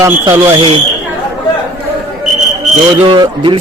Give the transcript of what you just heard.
काम चालू आहे. जवळजवळ 150.